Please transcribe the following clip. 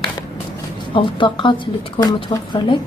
أو الطاقات اللي تكون متوفرة لك.